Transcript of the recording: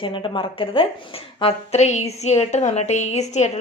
ചെയ്യാനായിട്ട് മറക്കരുത്. അത്ര ഈസി ആയിട്ട് നല്ല ടേസ്റ്റി ആയിട്ടുള്ള.